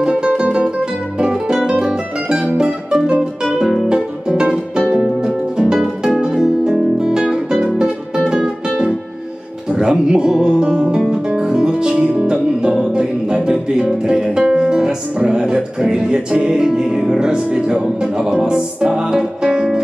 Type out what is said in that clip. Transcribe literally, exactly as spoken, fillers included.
Промокнут чьи-то ноты на пюпитре, расправят крылья тени разведенного моста.